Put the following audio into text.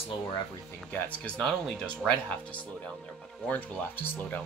Slower everything gets, because not only does red have to slow down there, but orange will have to slow down.